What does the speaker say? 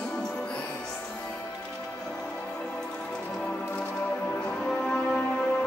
Другая история.